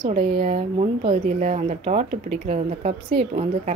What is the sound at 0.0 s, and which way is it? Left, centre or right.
Speech, centre.